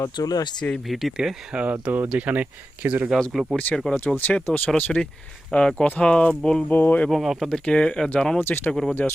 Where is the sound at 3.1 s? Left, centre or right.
Centre.